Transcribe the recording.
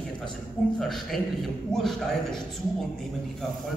Etwas in unverständlichem Ursteirisch zu und nehmen die Verfolgung.